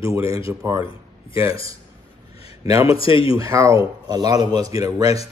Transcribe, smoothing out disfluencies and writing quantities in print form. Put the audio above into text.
Do with an injured party. Yes. Now I'm going to tell you how a lot of us get arrested.